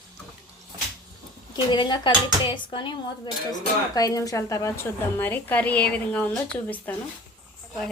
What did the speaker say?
ఈ విధంగా కలిపి వేసుకొని మూత పెట్టేసుకొని ఒక 5 నిమిషాల తర్వాత చూద్దాం మరి కర్రీ ఏ విధంగా ఉందో చూపిస్తాను.